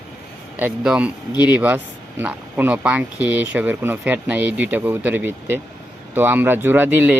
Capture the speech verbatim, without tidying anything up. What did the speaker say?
একদম গিরিবাস না, কোনো পাখি এইসবের কোনো ফ্যাট নাই এই দুইটা কবুতরের ভিত্তে। তো আমরা জোড়া দিলে।